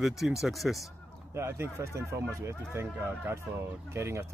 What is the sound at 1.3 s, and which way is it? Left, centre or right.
Speech, right.